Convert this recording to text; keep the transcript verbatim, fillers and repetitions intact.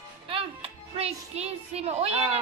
Mm, riquísimo. Oye,